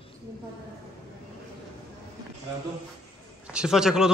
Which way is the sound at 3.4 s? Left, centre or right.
Centre.